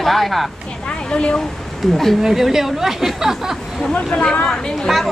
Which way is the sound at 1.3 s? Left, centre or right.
Centre.